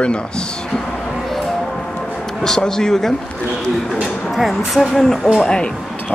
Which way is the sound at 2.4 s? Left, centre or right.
Centre.